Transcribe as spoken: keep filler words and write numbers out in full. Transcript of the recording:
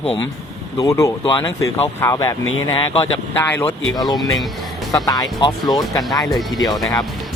ผมดูดุตัวหนังสือขาวๆแบบนี้นะฮะก็จะได้รถอีกอารมณ์หนึ่งสไตล์ออฟโรดกันได้เลยทีเดียวนะครับ